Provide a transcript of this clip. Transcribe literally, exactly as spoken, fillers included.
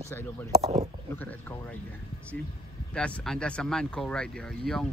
Side over there. Look at that cow right there. See? That's and that's a man cow right there, a young.